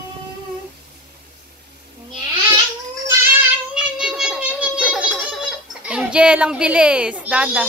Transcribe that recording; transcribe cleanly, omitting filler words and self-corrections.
Angel, ang bilis. Dada.